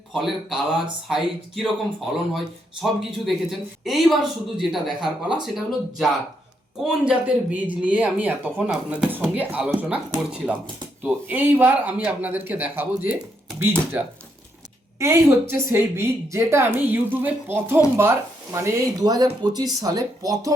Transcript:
ফলের colour, size, কীরকম ফলন হয় সব কিছু দেখেছেন। এইবার শুধু যেটা দেখার পালা সেটা হলো জাত, কোন জাতের বীজ নিয়ে আমি এতক্ষণ আপনাদের সঙ্গে আলোচনা করছিলাম। তো এইবার আমি আপনাদেরকে দেখাবো যে বীজটা, এই হচ্ছে সেই বীজ যেটা আমি ইউটিউবে প্রথমবার, মানে এই 2025 সালে প্রথম।